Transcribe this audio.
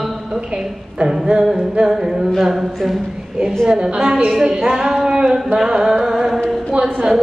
Okay. Another love, you're gonna match the power of mine. Once I